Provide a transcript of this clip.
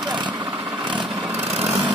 (no speech)